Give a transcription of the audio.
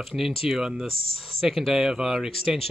Afternoon to you on this second day of our extension.